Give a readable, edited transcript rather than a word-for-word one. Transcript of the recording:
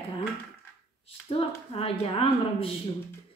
شفتوا ها هي عامرة بالجلود.